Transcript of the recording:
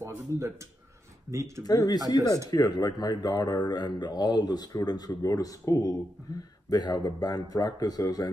Possible that needs to be We see that here, like my daughter and all the students who go to school, they have the band practices. And